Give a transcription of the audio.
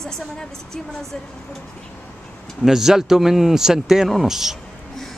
سما نابلس كثير مناظر الغروب فيه. نزلته من سنتين ونص.